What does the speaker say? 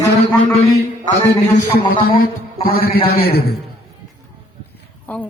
বিচারক মন্ডলী তাদের নিজস্ব মতামত তোমাদেরকে জানিয়ে দেবে।